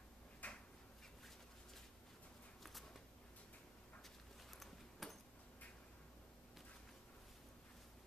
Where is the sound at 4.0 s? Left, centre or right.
Centre.